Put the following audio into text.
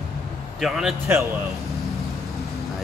Donatello.